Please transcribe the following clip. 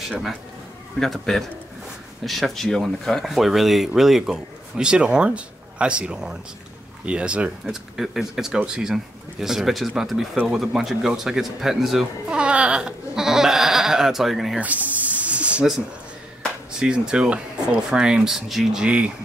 Shit, man. We got the bib. There's Chef Gio in the cut. Boy, really, really a goat. You see the horns? I see the horns. Yes, sir. It's goat season. Yes, sir. This bitch is about to be filled with a bunch of goats like it's a petting zoo. That's all you're going to hear. Listen, season 2, full of frames, GG.